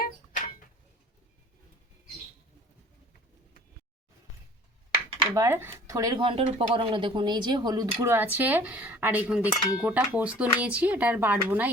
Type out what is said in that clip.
এবার থোড়ের ঘন্টর উপকরণগুলো দেখুন, এই যে হলুদ গুঁড়ো আছে, আর এখন দেখুন গোটা পোস্ত নিয়েছি, এটা আর বাটবো না।